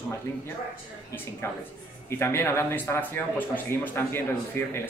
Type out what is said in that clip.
Más limpia y sin cables. Y también, hablando de instalación, pues conseguimos también reducir el